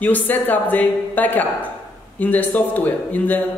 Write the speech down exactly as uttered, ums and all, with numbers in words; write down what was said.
You set up the backup in the software, in the